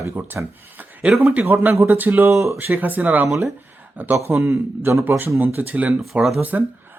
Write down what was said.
করছেন। এরকম একটি ঘটনা ঘটেছিল শেখ হাসিনার আমলে। তখন জনপ্রশাসন মন্ত্রী ছিলেন ফরহাদ হোসেন।